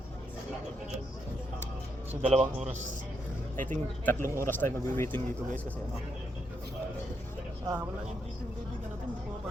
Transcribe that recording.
So 2 oras. I think 3 oras tayo magwi-waiting dito, guys, kasi ano. Ah, wala yung dito yung kaibigan natin, hindi pumapasok.